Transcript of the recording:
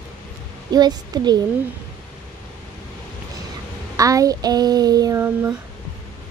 Yung stream. I am.